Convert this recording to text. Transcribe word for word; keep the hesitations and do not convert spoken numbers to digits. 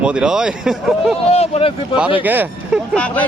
โมติเลย มาเลยแก ฝากเลย.